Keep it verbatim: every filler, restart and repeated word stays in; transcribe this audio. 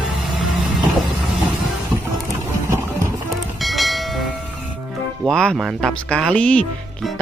Wah, mantap sekali. Kita